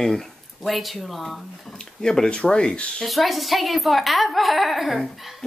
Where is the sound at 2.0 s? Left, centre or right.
Centre.